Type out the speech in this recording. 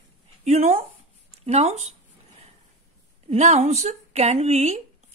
You know nouns? Nouns can be